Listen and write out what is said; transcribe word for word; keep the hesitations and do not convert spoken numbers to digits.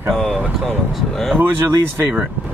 Oh, I can't answer that. Who is your least favorite?